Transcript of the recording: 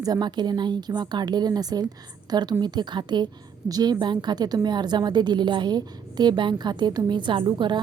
जमा केले नाही किंवा काढलेले नसेल, तर तुम्ही ते खाते, जे बँक खाते तुम्ही अर्जामध्ये दिलेले आहे, ते बँक खाते तुम्ही चालू करा.